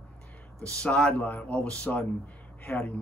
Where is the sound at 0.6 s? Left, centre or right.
Centre.